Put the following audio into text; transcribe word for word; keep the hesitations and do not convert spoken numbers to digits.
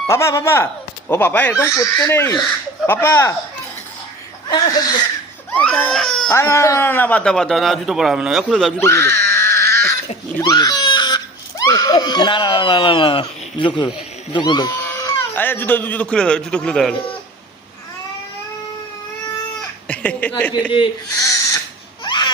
বাবা বাবা, ও বাবা, এরকম করতে নেই বাবা। না না না না, বাদ দাও, বাদ দাও, না জুতো পরা হবে না, খুলে দাও, জুতো খুলে দাও, জুতো খুলে দাও। না না না না না না, জুতো খুলে দাও, জুতো খুলে দাও। আরে জুতো জুতো খুলে দাও, জুতো খুলে দাও। বোকা ছেলে।